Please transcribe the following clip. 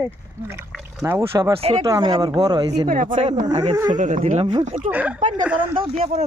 না, ও সবার ছোট, আমি আবার বড়, এই জন্য বুঝছেন আগে ছোটটা দিলাম। একটু পান্ডা ধরন দাও, দিয়ে পরে।